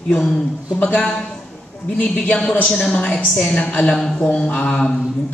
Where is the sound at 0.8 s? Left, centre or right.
Left.